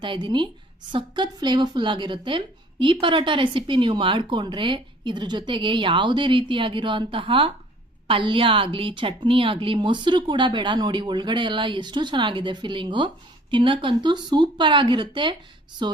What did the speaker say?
ಇದ್ದೀನಿ. ಸಖತ್ ಫ್ಲೇವರ್ಫುಲ್ ಆಗಿರುತ್ತೆ. ಈ ಪರೋಟ ರೆಸಿಪಿ ನೀವು ಮಾಡಿಕೊಂಡ್ರೆ ಇದ್ರ ಜೊತೆಗೆ ಯಾವುದೇ ರೀತಿಯಾಗಿರುವಂತಹ ಪಲ್ಯ ಆಗಲಿ, ಚಟ್ನಿ ಆಗಲಿ, ಮೊಸರು ಕೂಡ ಬೇಡ. ನೋಡಿ, ಒಳಗಡೆ ಎಲ್ಲ ಎಷ್ಟು ಚೆನ್ನಾಗಿದೆ ಫಿಲ್ಲಿಂಗು, ತಿನ್ನಕ್ಕಂತೂ ಸೂಪರ್ ಆಗಿರುತ್ತೆ. ಸೊ